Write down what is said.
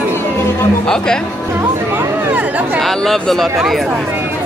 Okay. I love the Loteria.